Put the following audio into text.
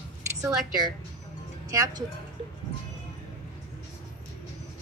Selector. Tap to.